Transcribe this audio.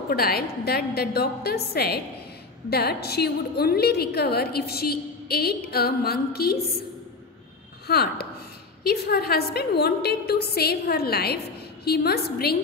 Crocodile that the doctor said that she would only recover if she ate a monkey's heart. If her husband wanted to save her life, he must bring